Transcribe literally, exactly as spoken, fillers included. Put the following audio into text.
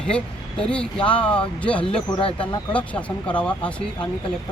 आहे. तरी या जे हल्लेखोर आहे त्यांना कडक शासन करावा अशी आम्ही कलेक्टर.